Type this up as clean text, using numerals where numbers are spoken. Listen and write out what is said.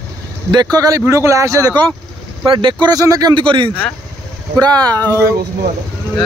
ଦେଖ ଖାଲି ଭିଡ଼ିଓକୁ ଲାଷ୍ଟ ଦେଖ, ପୁରା ଡେକୋରେସନ କେମିତି କରି ପୁରା।